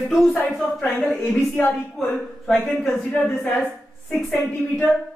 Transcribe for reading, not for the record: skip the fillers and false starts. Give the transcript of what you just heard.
Two sides of triangle ABC are equal, so I can consider this as 6 centimeter.